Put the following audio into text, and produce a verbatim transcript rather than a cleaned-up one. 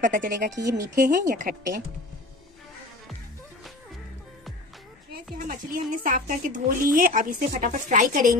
पता चलेगा कि ये मीठे हैं या खट्टे हैं। फ्रेंड्स, यहाँ मछली हमने साफ करके धो ली है। अब इसे फटाफट फ्राई करेंगे।